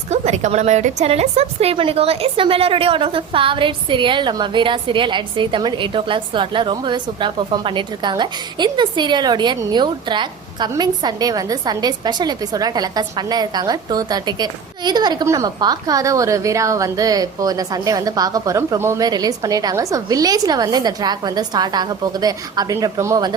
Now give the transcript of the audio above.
மறக்காம நம்ம யூடியூப் சேனலை சப்ஸ்கிரைப் பண்ணிக்கோங்க. எஸ், நம்ம எல்லாருடைய one of the favourite serial நம்ம வீரா serial at Zee Tamil 8 o'clock ஸ்லாட்ல ரொம்பவே சூப்பராக பெர்ஃபார்ம் பண்ணிட்டு இருக்காங்க. இந்த சீரியலோடைய new track coming Sunday வந்து சண்டே ஸ்பெஷல் எபிசோடா டெலிகாஸ்ட் பண்ண இருக்காங்க 2:30க்கு. இது வரைக்கும் நம்ம பார்க்காத ஒரு வீராவை வந்து இப்போ இந்த சண்டே வந்து பார்க்க போறோம். ப்ரொமோவுமே ரிலீஸ் பண்ணிட்டாங்க. ஸோ வில்லேஜ்ல வந்து இந்த ட்ராக் வந்து ஸ்டார்ட் ஆக போகுது அப்படின்ற ப்ரொமோ வந்து.